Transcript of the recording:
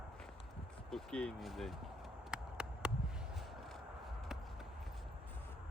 Спокійний день.